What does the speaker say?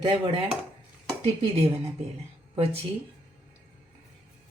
બધા વડા ટીપી દેવાના પહેલાં, પછી.